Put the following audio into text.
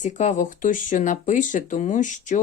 Цікаво, хто що напише, тому що.